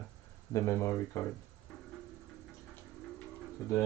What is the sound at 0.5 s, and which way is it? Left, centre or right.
Speech, left.